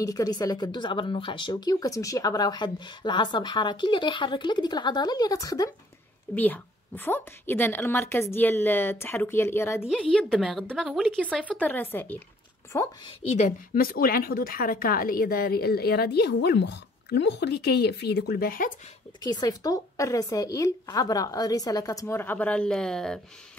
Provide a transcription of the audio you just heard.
ديك الرسالة كدوز عبر النخاع الشوكي وكتمشي عبر واحد العصب حركي اللي غيحرك لك ديك العضلة اللي غتخدم بها. مفهوم؟ إذا المركز ديال التحركيه الاراديه هي الدماغ، الدماغ هو اللي كيصيفط الرسائل. مفهوم؟ إذا مسؤول عن حدوث الحركة الاراديه هو المخ. المخ اللي كي في ديك الباحات كيصيفطوا الرسائل عبر الرسالة كتمر عبر.